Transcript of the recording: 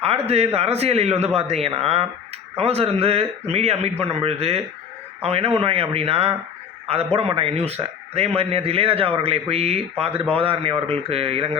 அடுத்து இந்த அரசியலில் வந்து பார்த்தீங்கன்னா கமல் சார் வந்து மீடியா மீட் பண்ணும் பொழுது அவங்க என்ன பண்ணுவாங்க அப்படின்னா அதை போட மாட்டாங்க நியூஸை. அதே மாதிரி நேற்று இளையராஜா அவர்களை போய் பார்த்துட்டு பவதாரணி அவர்களுக்கு இலங்கை.